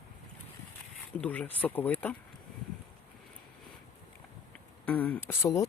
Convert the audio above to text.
Дуже соковита, солодка.